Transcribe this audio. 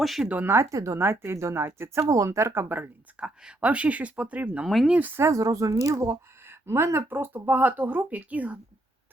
Донатьте, донатьте і донатьте. Це волонтерка Берлінська. Вам ще щось потрібно? Мені все зрозуміло. У мене просто багато груп, які.